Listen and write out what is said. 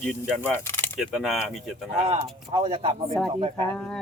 ยืนยันว่าเจตนามีเจตนา เขาจะกลับมาเป็น สวัสดีค่ะ